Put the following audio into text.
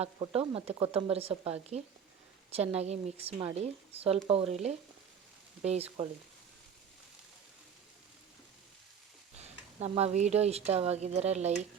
ಹಾಕ್ಬಿಟ್ಟು ಮತ್ತು ಕೊತ್ತಂಬರಿ ಸೊಪ್ಪು ಹಾಕಿ ಚೆನ್ನಾಗಿ ಮಿಕ್ಸ್ ಮಾಡಿ ಸ್ವಲ್ಪ ಉರಿಲಿ ಬೇಯಿಸ್ಕೊಳ್ಳಿ. ನಮ್ಮ ವಿಡಿಯೋ ಇಷ್ಟವಾಗಿದ್ದರೆ ಲೈಕ್.